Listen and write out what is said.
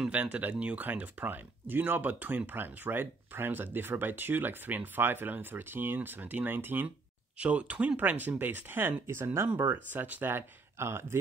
Invented a new kind of prime. You know about twin primes, right? Primes that differ by 2, like 3 and 5, 11, 13, 17, 19. So twin primes in base 10 is a number such that